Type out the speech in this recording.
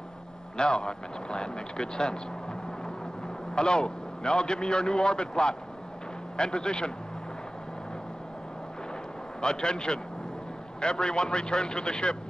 Now Hartman's plan makes good sense. Hello. Now give me your new orbit plot and position. Attention. Everyone return to the ship.